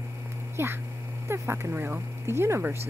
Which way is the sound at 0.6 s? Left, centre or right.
Right.